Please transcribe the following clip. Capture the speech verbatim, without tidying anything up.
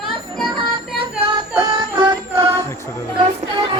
একশো টাকা।